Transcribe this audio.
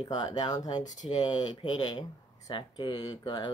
We got Valentine's today, payday, so I have to go out.